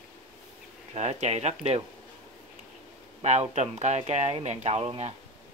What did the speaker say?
Rễ chạy rất đều, bao trùm cái miệng chậu luôn nha.